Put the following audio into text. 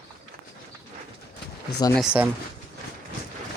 Занесем.